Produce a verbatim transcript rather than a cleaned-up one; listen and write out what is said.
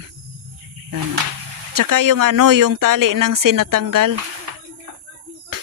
Ano. Tsaka yung ano, yung tali ng sinatanggal.